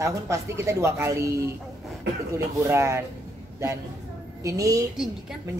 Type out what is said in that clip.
Tahun pasti kita dua kali itu liburan. Dan ini Tinggi kan?